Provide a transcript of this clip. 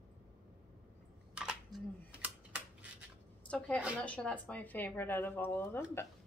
It's okay, I'm not sure that's my favorite out of all of them, but.